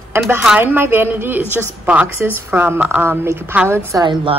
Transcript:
And behind my vanity is just boxes from makeup palettes that I love.